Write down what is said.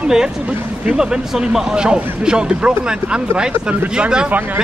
Wir jetzt über dieses Thema, wenn es noch nicht mal Schau, schau, wir brauchen einen Anreiz, damit jeder